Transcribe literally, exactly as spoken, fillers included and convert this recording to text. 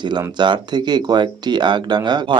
ছিলাম, যার থেকে কয়েকটি আখ ডাঙা।